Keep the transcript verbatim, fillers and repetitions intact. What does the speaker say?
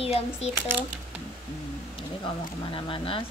Di dalam situ. Hmm, jadi kalau mau kemana-mana.